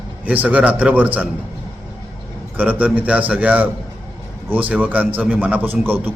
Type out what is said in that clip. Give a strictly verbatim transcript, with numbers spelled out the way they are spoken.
हे सगळं रात्रभर चाललं. खरं तर मी त्या सगळ्या गोसेवकांचं मी मनापासून कौतुक.